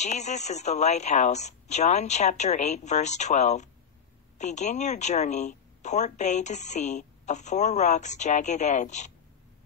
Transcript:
Jesus is the lighthouse, John chapter 8 verse 12. Begin your journey, port bay to sea, a four rocks jagged edge.